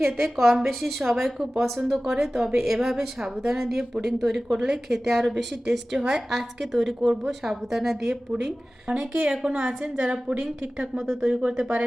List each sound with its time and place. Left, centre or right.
0.0 s speech: centre
1.0 s a woman's voice: centre
8.9 s a woman's voice: right